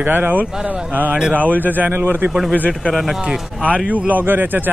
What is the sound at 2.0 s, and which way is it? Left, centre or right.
Speech, right.